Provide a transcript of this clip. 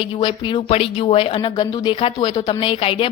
ગયું હોય, પીળું પડી ગયું હોય અને ગંદુ દેખાતું હોય તો તમને એક આઈડિયા.